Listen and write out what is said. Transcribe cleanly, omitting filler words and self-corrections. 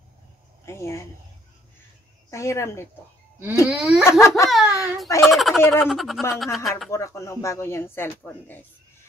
Ayan. Pahiram nito. Pahiram manghaharbor ako ng bago niyang cellphone, guys.